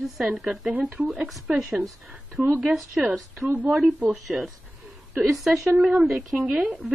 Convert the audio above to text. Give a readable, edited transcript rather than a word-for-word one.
Send करते हैं through expressions, through gestures, through body postures. तो इस सेशन में हम देखेंगे।